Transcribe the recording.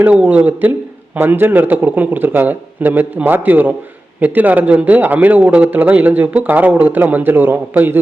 ஊடகத்தில் மஞ்சள் நிறத்தை கொடுக்குன்னு கொடுத்துருக்காங்க. இந்த மாற்றி வரும். மெத்தில் ஆரஞ்சு வந்து அமில ஊடகத்தில் தான் இளஞ்சிவப்பு, கார ஊடகத்தில் மஞ்சள் வரும். அப்போ இது